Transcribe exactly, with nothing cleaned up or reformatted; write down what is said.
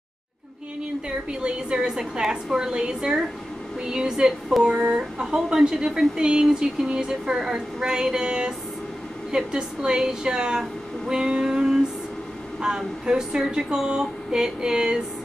Companion Therapy Laser is a class four laser. We use it for a whole bunch of different things. You can use it for arthritis, hip dysplasia, wounds, um, post-surgical. It is